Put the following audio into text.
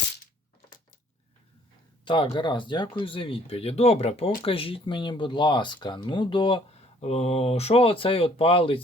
Так, гаразд, дякую за відповіді. Добре, покажіть мені, будь ласка, ну що оцей от палець.